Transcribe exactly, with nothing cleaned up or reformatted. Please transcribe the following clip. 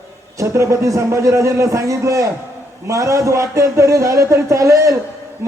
छत्रपती संभाजीराजेंना सांगितलं, महाराज, वाटेल तरी झाले तरी चालेल.